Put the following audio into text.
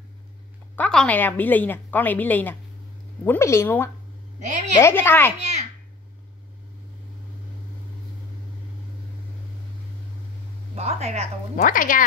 Có con này nè bị lì nè, con này bị lì nè. Quýnh bị liền luôn á. Để em nha. Để cho tao này. Bỏ tay ra tao quýnh. Bỏ tay ra.